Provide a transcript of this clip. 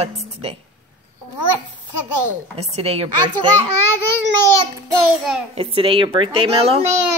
What's today? What's today? Is today your birthday? Is today your birthday, Melo?